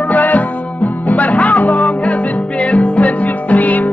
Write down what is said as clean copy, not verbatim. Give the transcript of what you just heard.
But how long has it been since you've seen